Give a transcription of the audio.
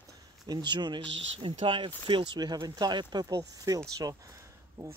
In June is entire fields, we have entire purple fields. So.